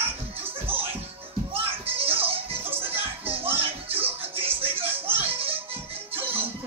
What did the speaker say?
Two step forward. 1, 2, two step back. 1, 2, and three step back. 1, 2.